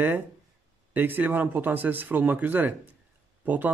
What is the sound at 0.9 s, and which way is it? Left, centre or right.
Speech, right.